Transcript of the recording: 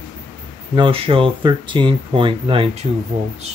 Now show 13.92 volts.